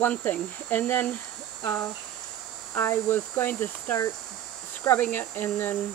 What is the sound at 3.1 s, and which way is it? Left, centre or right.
Speech, left.